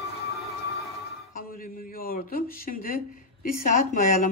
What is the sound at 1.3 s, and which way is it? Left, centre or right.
A man's voice, left.